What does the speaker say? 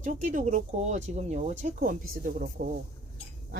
조끼도 그렇고 지금 요 체크 원피스도 그렇고.